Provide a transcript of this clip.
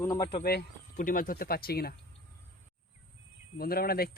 2 নম্বর টোপে পুঁটি মাছ ধরতে পারছি কিনা। বন্ধুরা, আমরা দেখতে।